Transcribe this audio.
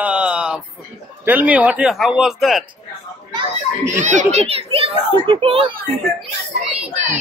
Tell me how was that?